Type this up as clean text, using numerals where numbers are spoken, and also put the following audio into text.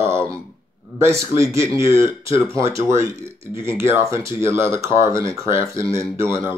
Basically getting you to the point to where you can get off into your leather carving and crafting and doing a